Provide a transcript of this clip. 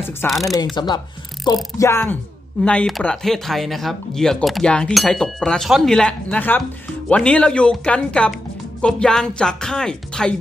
ศึกษานั่นเองสำหรับกบยางในประเทศไทยนะครับเหยื่อกบยางที่ใช้ตกปลาช่อนนี่แหละนะครับวันนี้เราอยู่กันกับกบยางจากค่ายไทย